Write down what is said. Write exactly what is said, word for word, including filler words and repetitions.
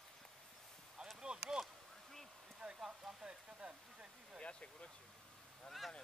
Ale wróć, wróć! Bliżej, Antek, siedem, bliżej, bliżej. Jasiek wrócił.